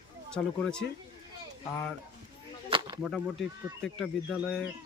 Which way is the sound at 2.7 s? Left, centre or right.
Centre.